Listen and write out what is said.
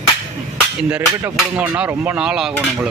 இந்த ரிவெட்டை பிடுங்கணுன்னா ரொம்ப நாள் ஆகும் உங்களுக்கு.